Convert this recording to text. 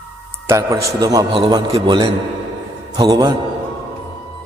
তারপরে সুদামা ভগবানকে বলেন, ভগবান,